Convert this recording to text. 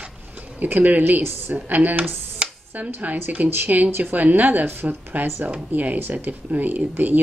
You can be released, and then sometimes you can change for another foot pretzel. Yeah, it's a different.